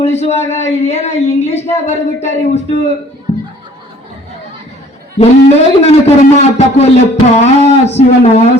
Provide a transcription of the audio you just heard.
ಉಳಿಸುವಾಗ ಇದೇನ ಇಂಗ್ಲಿಷ್ನ್ಯಾಗ ಬರ್ದು ಬಿಟ್ಟಾರಿ ಉಷ್ಟು. ಎಲ್ಲೋಗಿ ನನ್ನ ಕರ್ಮ ತಕೋಲೆಪ್ಪ ಶಿವನ.